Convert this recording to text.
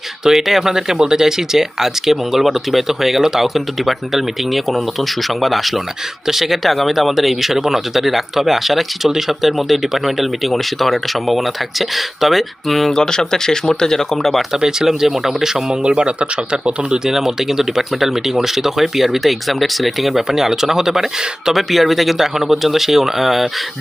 তো এটাই আপনাদেরকে বলতে চাইছি যে আজকে মঙ্গলবার অতিবাহিত হয়ে গেল, তাও কিন্তু ডিপার্টমেন্টাল মিটিং নিয়ে কোনো নতুন সুসংবাদ আসলো না। তো সেক্ষেত্রে আগামীতে আমাদের এই বিষয়ের উপর নজরদারি রাখতে হবে। আশা রাখছি চলতি সপ্তাহের মধ্যে ডিপার্টমেন্টাল মিটিং অনুষ্ঠিত হওয়ার একটা সম্ভাবনা থাকছে। তবে গত সপ্তাহের শেষ মুহূর্তে যেরকমটা বার্তা পেয়েছিলাম যে মোটামুটি সোম মঙ্গলবার অর্থাৎ সপ্তাহের প্রথম 2 দিনের মধ্যে কিন্তু ডিপার্টমেন্টাল মিটিং অনুষ্ঠিত হয়ে পিআরবিতে এক্সাম ডেট সিলেক্টিংয়ের ব্যাপার নিয়ে আলোচনা হতে পারে। তবে পিআরবিতে কিন্তু এখনও পর্যন্ত সেই